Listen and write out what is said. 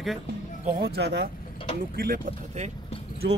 बहुत ज़्यादा नुकीले पत्थर थे जो।